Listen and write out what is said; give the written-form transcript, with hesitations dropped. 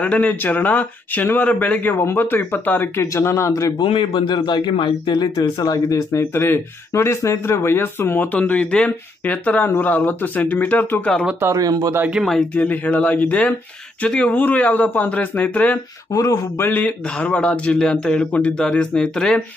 ಎರಡನೇ ಚರಣ ಶನಿವಾರ ಬೆಳಗ್ಗೆ 9:26ಕ್ಕೆ ಜನನ ಅಂದ್ರೆ ಭೂಮಿ ಬಂದಿರುವುದಾಗಿ ಮಾಹಿತಿಯಲ್ಲಿ ತಿಳಿಸಲಾಗಿದೆ ಸ್ನೇಹಿತರೆ. ನೋಡಿ ಸ್ನೇಹಿತರೆ, ವಯಸ್ಸು 31 ಇದೆ, ಎತ್ತರ 160 ಸೆಂಟಿಮೀಟರ್, ತೂಕ 66 ಎಂಬುದಾಗಿ ಮಾಹಿತಿಯಲ್ಲಿ ಹೇಳಲಾಗಿದೆ. ಜೊತೆಗೆ ಊರು ಯಾವ್ದಪ್ಪ ಅಂದ್ರೆ ಸ್ನೇಹಿತರೆ, ಊರು ಹುಬ್ಬಳ್ಳಿ, ಧಾರವಾಡ ಜಿಲ್ಲೆ ಅಂತ ಹೇಳಿಕೊಂಡಿದ್ದಾರೆ ಸ್ನೇಹಿತರೆ.